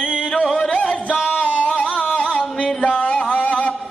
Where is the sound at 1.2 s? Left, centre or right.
Left.